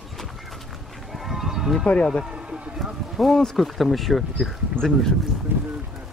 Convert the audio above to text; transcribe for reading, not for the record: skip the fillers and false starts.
Непорядок. Вон сколько там еще этих домишек.